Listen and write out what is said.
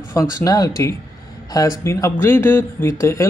Functionality has been upgraded with the